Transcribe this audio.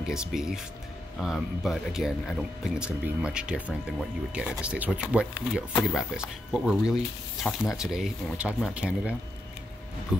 Angus beef. But again, I don't think it's going to be much different than what you would get at the States. Forget about this. What we're really talking about today, when we're talking about Canada,